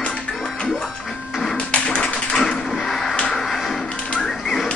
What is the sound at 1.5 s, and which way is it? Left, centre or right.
Tap, left.